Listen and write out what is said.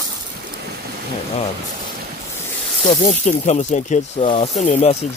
So if you're interested in coming to St. Kitts, send me a message.